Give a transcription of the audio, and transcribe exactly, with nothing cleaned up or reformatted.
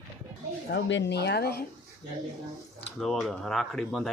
ભાવબેન ની આવે છે. જોવો તો રાખડી બંધાઈ.